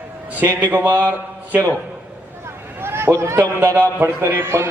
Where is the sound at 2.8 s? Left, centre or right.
Right.